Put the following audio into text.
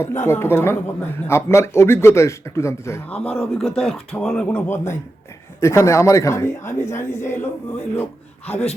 প্রতারণা? ঠকানোর পথ নাই, না। আপনার অভিজ্ঞতা একটু জানতে চাই। আমার অভিজ্ঞতায় ঠকানোর কোনো পথ নাই। এখানে, আমার এখানে। আমি জানি যে এই লোক হাবেশ।